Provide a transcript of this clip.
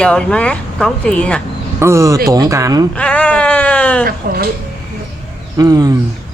ยวไหม 24 น่ะ เออ ตรงกัน เออ แต่ของ